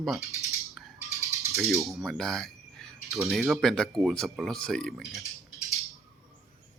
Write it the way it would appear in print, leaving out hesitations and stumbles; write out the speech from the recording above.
บ้าง ก็อยู่ของมันได้ ตัวนี้ก็เป็นตระกูลสับปะรดสีเหมือนกัน